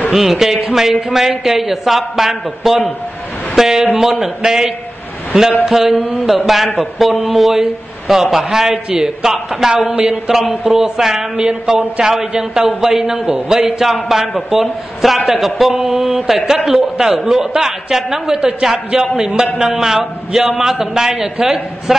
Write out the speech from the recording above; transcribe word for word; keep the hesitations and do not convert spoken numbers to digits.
គេក្មេងៗគេយសពបានប្រពន្ធ ពេលមុននឹងដេកនឹកឃើញបើបានប្រពន្ធមួយ ក៏ប្រហែលជាកក់ក្ដៅ មានក្រុមគ្រួសារ មានកូនចៅអីចឹងទៅ វ័យហ្នឹងក៏វ័យចង់បានប្រពន្ធ ស្រាប់តែកំពុងតែគិតលក់ទៅលក់ទៅ អាចិត្តហ្នឹងវាទៅចាប់យកនិមិត្តហ្នឹងមក យកមកសម្ដែងឲ្យឃើញ។